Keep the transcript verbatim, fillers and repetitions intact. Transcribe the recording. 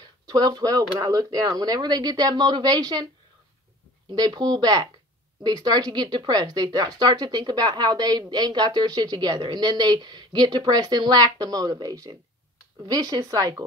twelve twelve when I look down. Whenever they get that motivation, they pull back. They start to get depressed. They th- start to think about how they ain't got their shit together. And then they get depressed and lack the motivation. Vicious cycle.